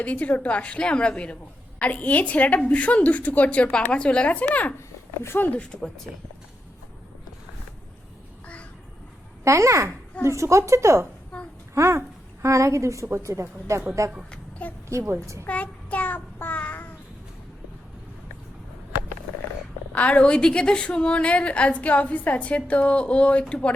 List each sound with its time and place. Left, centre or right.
0.0 s a woman's voice: left
5.2 s speech: left
5.7 s a woman's voice: centre
9.4 s a child's voice: right
11.3 s a sound: centre
11.7 s a woman's voice: right
14.8 s a woman's voice: right
15.4 s child singing: left
19.9 s a woman's voice: left